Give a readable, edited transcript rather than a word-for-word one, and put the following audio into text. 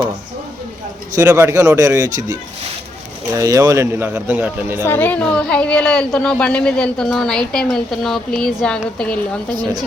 సూర్యాపేటకే 120 వచ్చింది. ఏమోలేండి, నాకు అర్థం కావట్లేదు. నేను సరే, నువ్వు హైవేలో వెళ్తున్నావు, బండి మీద వెళ్తున్నావు, నైట్ టైం వెళ్తున్నావు, ప్లీజ్ జాగ్రత్తగా వెళ్ళు. అంతకు మించి.